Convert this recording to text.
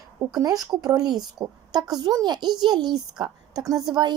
У книжку про Ліску. Так Зуня і є Ліска, так називає.